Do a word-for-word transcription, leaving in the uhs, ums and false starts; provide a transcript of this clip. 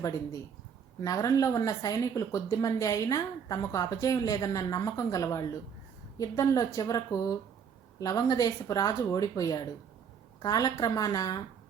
బడింది. నగరంలో ఉన్న సైనికులు కొద్దిమంది అయినా తమకు అపజయం లేదన్న నమ్మకం గలవాళ్ళు. యుద్ధంలో చివరకు లవంగదేశపు రాజు ఓడిపోయాడు. కాలక్రమాన.